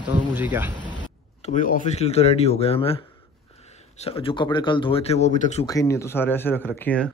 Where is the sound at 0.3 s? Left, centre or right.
Centre.